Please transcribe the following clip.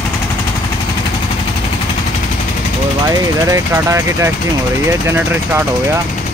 और भाई इधर एक टाटा की टेस्टिंग हो रही है, जनरेटर स्टार्ट हो गया।